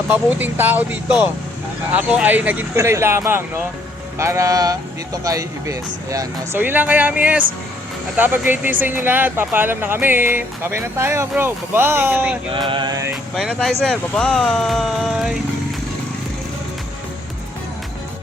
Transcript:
Mabuting tao dito. Ako ay naging tulay lamang, no? Para dito kay Ibes. Ayan, no? So yun lang kay Amies. At have a great day sa inyo lahat. Papaalam na kami. Bye-bye na tayo, bro. Bye-bye. Thank you, thank you. Bye. Bye na tayo, sir. Bye-bye.